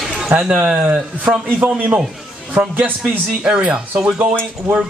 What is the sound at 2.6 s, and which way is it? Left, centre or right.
Speech, right.